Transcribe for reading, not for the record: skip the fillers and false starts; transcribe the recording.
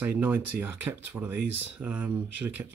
90. I kept one of these. Should have kept.